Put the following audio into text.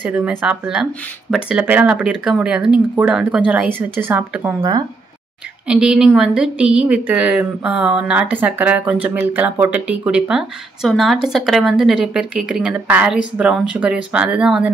எதுவுமே சாப்பிடல. பட் சில பேரால் அப்படி இருக்க முடியாது. நீங்கள் கூட வந்து கொஞ்சம் ரைஸ் வச்சு சாப்பிட்டுக்கோங்க. அண்ட் ஈவினிங் வந்து டீ வித் நாட்டு சர்க்கரை கொஞ்சம் மில்கெல்லாம் போட்டு டீ குடிப்பேன். ஸோ நாட்டு சர்க்கரை வந்து நிறைய பேர் கேட்குறீங்க, அந்த Paris brown sugar use பண்ண, அதுதான் வந்து.